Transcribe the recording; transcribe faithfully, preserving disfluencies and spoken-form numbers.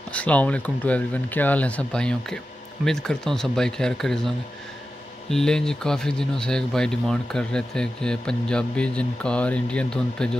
अस्सलाम वालेकुम to everyone, क्या हाल है सब भाइयों के? उम्मीद करता हूँ सब भाई खैर खैरियत होंगे। लेकिन जी काफ़ी दिनों से एक भाई डिमांड कर रहे थे कि पंजाबी झनकार इंडियन धुन पे जो।